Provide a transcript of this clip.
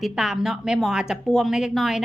ติดตามเนาะ แม่หมออาจจะป่วงแหน่จักหน่อย